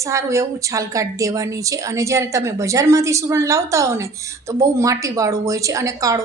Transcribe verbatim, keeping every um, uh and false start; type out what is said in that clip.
સારું એવું છાલ કાઢી દેવાની છે. અને જ્યારે તમે બજારમાંથી સુરણ લાવતા હો ને તો બહુ માટીવાળું હોય છે અને કાળું.